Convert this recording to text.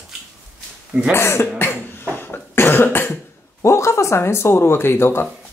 وقف اصاحبي نصوروا وكيدا وقف.